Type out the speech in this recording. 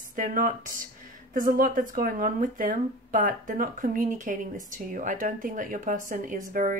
They're not, there's a lot that's going on with them, but they're not communicating this to you. I don't think that your person is very